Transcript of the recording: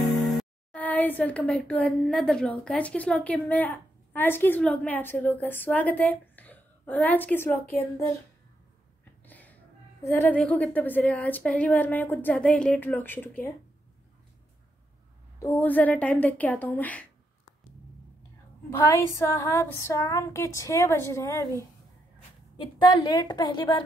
Guys, welcome back to another vlog. आज के इस व्लॉग में आप सब लोगों का स्वागत है। और आज के इस व्लॉग के अंदर ज़रा देखो कितने बज रहे हैं। आज पहली बार मैंने कुछ ज़्यादा ही लेट व्लॉग शुरू किया, तो ज़रा टाइम देख के आता हूँ मैं। भाई साहब शाम के 6 बज रहे हैं अभी, इतना लेट पहली बार।